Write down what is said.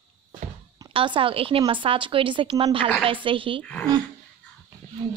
আৰু চাওক, এইখিনি মাছাজ কৰি দিছে, কিমান ভাল পাইছে সি।